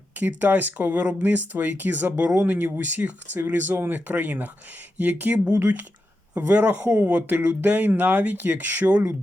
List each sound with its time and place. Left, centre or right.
0.2 s speech: right